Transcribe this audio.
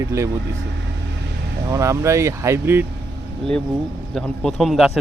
লেবু দিছি। এখন আমরা এই হাইব্রিড লেবু যখন প্রথম গাছে